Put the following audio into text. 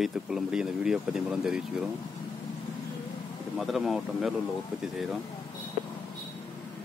வைத்துக் கொள்ளும்படி இந்த வீடியோ பதிவு மூலம் தெரிவிச்சுக்கிறோம். இது மதுரை மாவட்டம் மேலூரில் உற்பத்தி செய்கிறோம்.